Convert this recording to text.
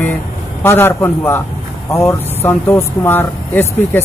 में पदार्पण हुआ और संतोष कुमार एसपी के।